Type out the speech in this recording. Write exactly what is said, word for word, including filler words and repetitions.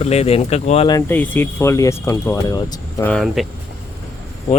లేదు, వెనకకు పోవాలంటే ఈ సీట్ ఫోల్డ్ చేసుకొని పోవాలి కావచ్చు. ఆ, అంతే.